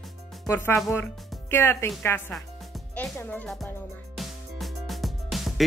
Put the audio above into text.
Por favor, quédate en casa. Esa no es la paloma.